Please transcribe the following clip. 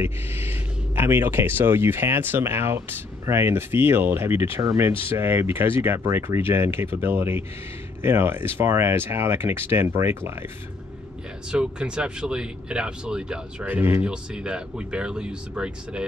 I mean, okay, so you've had some out, right, in the field. Have you determined, say, because you got brake regen capability, you know, as far as how that can extend brake life? Yeah, so conceptually, it absolutely does, right? I mean, you'll see that we barely use the brakes today.